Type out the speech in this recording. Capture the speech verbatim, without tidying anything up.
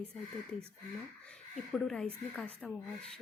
Rice అయితే తీసుకున్నా. ఇప్పుడు రైస్ని కాస్త వాష్.